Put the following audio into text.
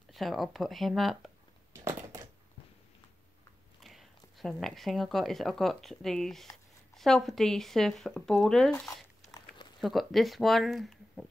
So I'll put him up. So the next thing I've got is I've got these self-adhesive borders. So I've got this one, which